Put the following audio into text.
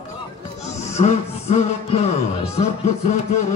Servis.